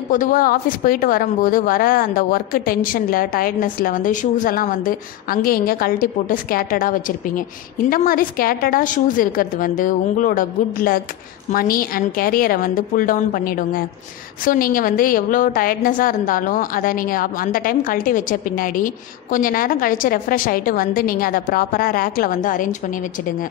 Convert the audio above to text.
பொதுவாக ஆஃபீஸ் போயிட்டு வரும்போது வர அந்த ஒர்க்கு டென்ஷனில், டயர்ட்னஸில் வந்து ஷூஸ் எல்லாம் வந்து அங்கேயும் இங்கே கழட்டி போட்டு ஸ்கேட்டர்டாக வச்சுருப்பீங்க. இந்த மாதிரி ஸ்கேட்டர்டாக ஷூஸ் இருக்கிறது வந்து உங்களோட good luck, money and கேரியரை வந்து புல் டவுன் பண்ணிவிடுங்க. ஸோ நீங்கள் வந்து எவ்வளோ டயர்ட்னஸாக இருந்தாலும் அதை நீங்கள் அந்த டைம் கழட்டி வச்ச பின்னாடி கொஞ்சம் நேரம் கழித்து ரெஃப்ரெஷ் ஆகிட்டு வந்து நீங்கள் அதை ப்ராப்பராக ரேக்கில் வந்து அரேஞ்ச் பண்ணி வச்சுடுங்க.